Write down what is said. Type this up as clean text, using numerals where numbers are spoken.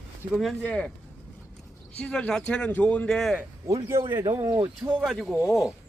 지금 현재 시설 자체는 좋은데 올겨울에 너무 추워가지고.